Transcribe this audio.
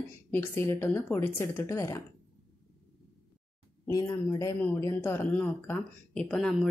മിക്സിയിലിട്ടൊന്ന് പൊടിച്ചെടുത്തിട്ട് വരാം. ഇനി നമ്മുടെ മൂടി ഒന്ന് തുറന്ന് നോക്കാം. ഇപ്പോൾ നമ്മുടെ